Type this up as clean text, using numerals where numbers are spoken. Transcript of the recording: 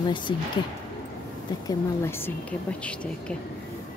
Малесеньке, таке малесеньке, бачите, яке.